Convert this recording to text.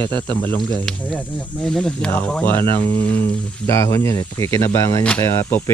Ito, malunggay. Ayan, may Nakakuha ng dahon yan eh. Pakikinabangan niya kaya.